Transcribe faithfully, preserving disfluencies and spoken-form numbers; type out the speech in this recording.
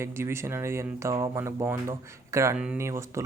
Exhibition అనేది ఎంత మనకు బాగుందో. ఇక్కడ అన్ని వస్తువులు.